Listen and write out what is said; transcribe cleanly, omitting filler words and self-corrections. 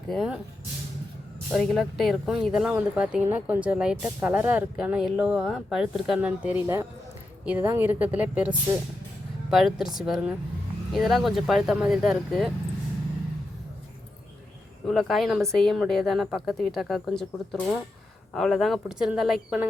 1 kilo கிட்டே இருக்கும். இதெல்லாம் வந்து பார்த்திங்கன்னா கொஞ்சம் லைட்டாக கலராக இருக்குது. ஆனால் எல்லோவாக பழுத்திருக்கா என்னன்னு தெரியல. இதுதாங்க இருக்கிறதுலே பெருசு. பழுத்துருச்சு பாருங்கள். இதெல்லாம் கொஞ்சம் பழுத்த மாதிரி தான் இருக்குது. இவ்வளோ காய் நம்ம செய்ய முடியாது. ஆனால் பக்கத்து வீட்டு அக்கா கொஞ்சம் கொடுத்துருவோம். அவ்வளோதாங்க. பிடிச்சிருந்தா லைக் பண்ணுங்கள்.